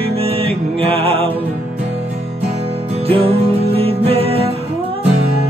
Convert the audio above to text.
Out. Don't leave me.